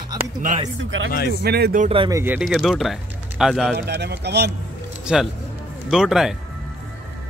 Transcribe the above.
Nice, nice. मैंने दो try में किया, ठीक है, दो ट्राई। आजा आजा, चल दो ट्राई।